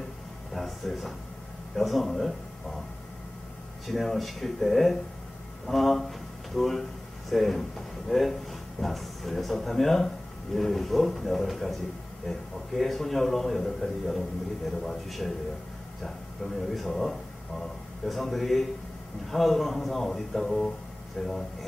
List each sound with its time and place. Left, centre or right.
0.5 s a sound: centre
1.8 s speech: centre
3.8 s speech: centre
16.6 s speech: centre